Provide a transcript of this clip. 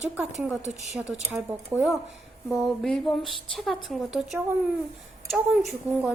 같은 것도 주셔도 잘 먹고요. 뭐 밀범 시체 같은 것도 조금 조금 죽은 거.